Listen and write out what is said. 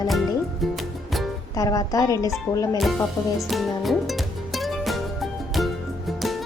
తర్వాత 2 స్పూన్ల మినపప్పు వేసుకున్నాను.